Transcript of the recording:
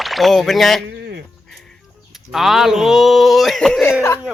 โอ้ เป็นไง อร่อย